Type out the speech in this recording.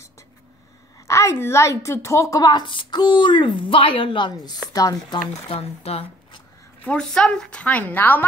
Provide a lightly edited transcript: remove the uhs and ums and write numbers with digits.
I'd like to talk about school violence. Dun dun dun dun. For some time now,